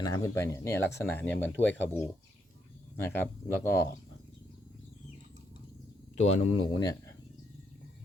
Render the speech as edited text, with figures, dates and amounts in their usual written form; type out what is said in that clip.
น้ำขึ้นไปเนี่ยลักษณะเนี่ยเหมือนถ้วยคาบู นะครับ แล้วก็ ตัวนมหนูเนี่ย